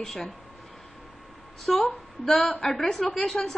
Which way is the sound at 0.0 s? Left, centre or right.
Centre.